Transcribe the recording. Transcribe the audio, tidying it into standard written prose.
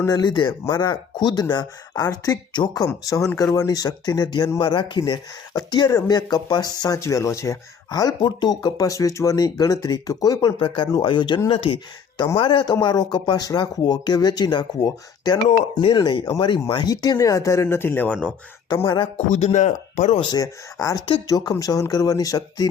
લીધે મારા ખુદના આર્થિક જોખમ સહન કરવાની શક્તિને ધ્યાનમાં રાખીને અત્યારે મેં કપાસ સાચવેલો છે. હાલ પૂરતું કપાસ વેચવાની ગણતરી કે કોઈ પણ પ્રકારનું આયોજન નથી. તમારે તમારો કપાસ રાખવો કે વેચી નાખવો તેનો નિર્ણય અમારી માહિતીને આધારે નથી લેવાનો. તમારા ખુદના ભરોસે આર્થિક જોખમ સહન કરવાની શક્તિ.